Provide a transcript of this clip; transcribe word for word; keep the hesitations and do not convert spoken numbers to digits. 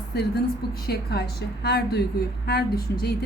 Bastırdığınız bu kişiye karşı her duyguyu, her düşünceyi de